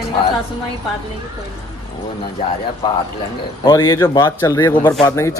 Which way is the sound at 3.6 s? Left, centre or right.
Centre.